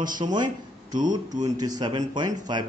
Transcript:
সময় 227.5।